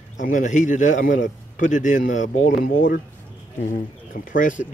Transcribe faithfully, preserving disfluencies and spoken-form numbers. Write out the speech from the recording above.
I'm gonna heat it up. I'm gonna put it in uh, boiling water, Mm-hmm. compress it.